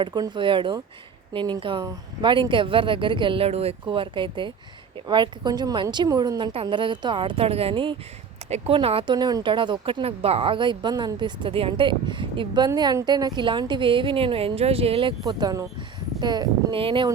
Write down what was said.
పడుకుని పోయాడు. నేను ఇంకా వాడు ఇంకా ఎవరి దగ్గరికి వెళ్ళడు ఎక్కువ వరకు అయితే. వాడికి కొంచెం మంచి మూడ్ ఉందంటే అందరి దగ్గరతో ఆడతాడు, కానీ ఎక్కువ నాతోనే ఉంటాడు. అది ఒక్కటి నాకు బాగా ఇబ్బంది అనిపిస్తుంది. అంటే ఇబ్బంది అంటే నాకు ఇలాంటివి ఏవి నేను ఎంజాయ్ చేయలేకపోతాను. అంటే నేనే.